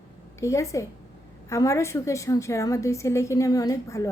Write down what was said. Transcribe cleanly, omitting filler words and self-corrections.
ঠিক আছে? আমারও সুখের সংসার, আমার দুই ছেলেকে নিয়ে আমি অনেক ভালো।